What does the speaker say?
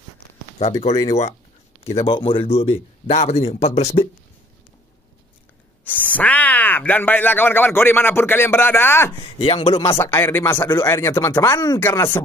Tapi kalau ini, Wak, kita bawa modal 2B, dapat ini 14B. Sap. Dan baiklah kawan-kawan, dimanapun kalian berada, yang belum masak air, dimasak dulu airnya teman-teman, karena.